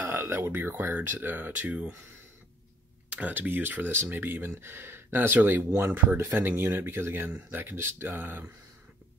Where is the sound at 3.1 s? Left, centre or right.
Right.